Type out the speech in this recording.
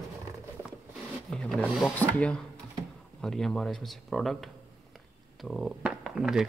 ये हमने अनबॉक्स किया और ये हमारा इसमें से प्रोडक्ट। तो देख।